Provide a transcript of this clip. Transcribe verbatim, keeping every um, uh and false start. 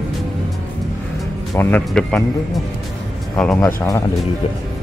Corner depan tuh kalau nggak salah ada juga.